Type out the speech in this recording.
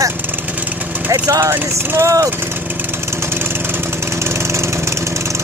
It's all in the smoke.